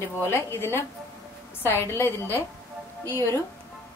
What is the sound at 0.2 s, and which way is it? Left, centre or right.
A woman's voice, left.